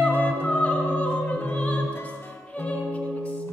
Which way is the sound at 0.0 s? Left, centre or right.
Left.